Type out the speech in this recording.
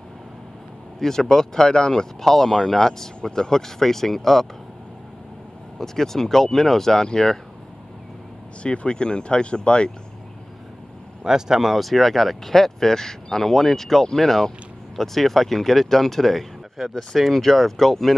These are both tied on with Palomar knots with the hooks facing up. Let's get some Gulp MinnowZ on here. See if we can entice a bite. Last time I was here, I got a catfish on a 1-inch Gulp minnow. Let's see if I can get it done today. I've had the same jar of Gulp minnow.